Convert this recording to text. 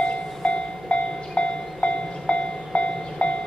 (no speech)